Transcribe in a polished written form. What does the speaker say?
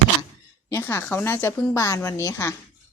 ค่ะ เนี่ยค่ะ เขาน่าจะเพิ่งบานวันนี้ค่ะ